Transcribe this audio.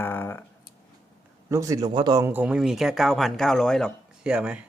ลูกศิษย์หลวงพ่อทองคงไม่มีแค่9,900หรอกเชื่อไหม?